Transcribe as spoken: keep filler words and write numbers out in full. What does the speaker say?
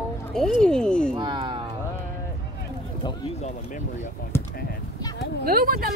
Ooh. Wow. Don't use all the memory up on your pad. Move with the.